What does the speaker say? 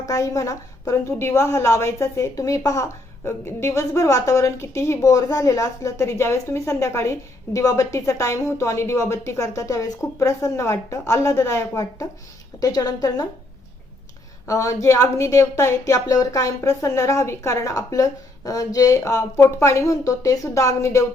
काही म्हणा, परंतु दिवा हा लावायचाच आहे. तुम्ही पहा, दिवसभर वातावरण कितीही बोर झालेलं असलं तरी ज्यावेळेस तुम्ही संध्याकाळी दिवाबत्तीचा टाइम होतो आणि दिवाबत्ती करता त्यावेळेस खूप प्रसन्न वाटतं, आल्हाददायक वाटतं. त्याच्यानंतर ना जे अग्निदेवता आहे ती आपल्यावर कायम प्रसन्न राहावी, कारण आपलं जे पोटपाणी म्हणतो ते सुद्धा अग्निदेवता.